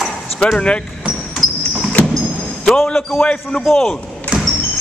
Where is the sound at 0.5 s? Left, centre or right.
Left.